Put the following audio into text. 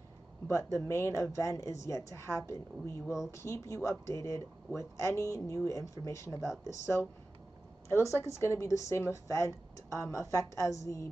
But the main event is yet to happen. We will keep you updated with any new information about this. So it looks like it's going to be the same effect as the